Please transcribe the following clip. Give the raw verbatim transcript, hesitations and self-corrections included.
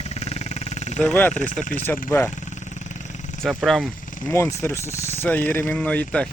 Д В триста п'ятдесят Б. Це прям монстр всієї ремінної техніки.